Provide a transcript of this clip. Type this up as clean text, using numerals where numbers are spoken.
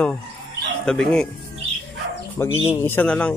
Tabingi. Magiging isa na lang.